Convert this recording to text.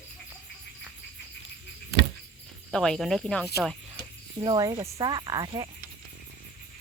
ต่อยก่อนเด้อพี่น้อง ต่อย อีลอยก็ซ่าแท้